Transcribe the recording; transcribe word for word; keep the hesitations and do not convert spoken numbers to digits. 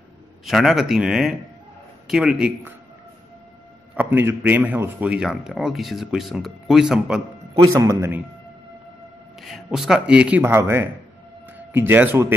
शरणागति में केवल एक अपने जो प्रेम है उसको ही जानते हैं और किसी से कोई संक, कोई संपद कोई संबंध नहीं। उसका एक ही भाव है कि जैसो।